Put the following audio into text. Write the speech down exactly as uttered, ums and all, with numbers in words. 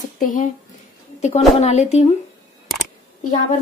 सकते हैं, तिकोना बना लेती हूँ। यहाँ पर।